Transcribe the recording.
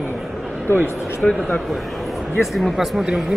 То есть, что это такое? Если мы посмотрим внимательно,